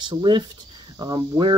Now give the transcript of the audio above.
Lift, where